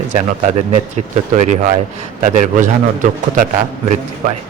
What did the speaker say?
যেন তাদের নেতৃত্ব তৈরি হয়, তাদের বোঝানোর দক্ষতাটা বৃদ্ধি পায়।